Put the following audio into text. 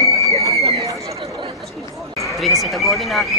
30. Godina.